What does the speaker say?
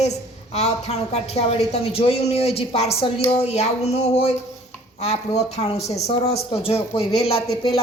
આ અથાણું કાઠિયાવાડી તમે જોયું નહીં હોય, જે પાર્સલ લ્યો એ આવું ન હોય. આ આપણું અથાણું છે સરસ. તો જો કોઈ વહેલા તે પહેલાં.